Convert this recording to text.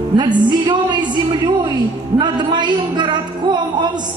Над зеленой землей, над моим городком он.